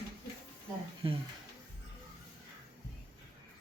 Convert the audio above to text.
हम्म.